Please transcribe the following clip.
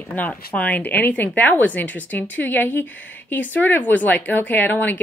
Not find anything. That was interesting too. Yeah, he sort of was like, okay, I don't want to